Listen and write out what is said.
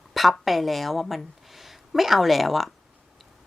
พับไปแล้วอะมัน ไม่เอาแล้วอะ